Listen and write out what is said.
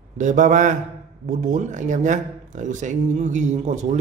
Đề 33 44 anh em nhé. Đấy, tôi sẽ ghi những con số.